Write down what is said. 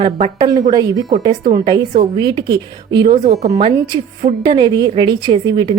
మన బట్టల్ని కూడా ఇవి కొట్టేస్తూ ఉంటాయి. సో వీటికి ఈరోజు ఒక మంచి ఫుడ్ అనేది రెడీ చేసి వీటిని